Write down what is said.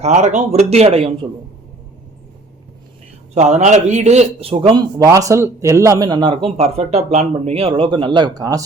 காரகம் விருத்தி அடையும்னு சொல்லுவோம். ஸோ அதனால் வீடு, சுகம், வாசல் எல்லாமே நல்லா இருக்கும். பர்ஃபெக்டாக பிளான் பண்ணுவீங்க. ஓரளவுக்கு நல்ல காசு.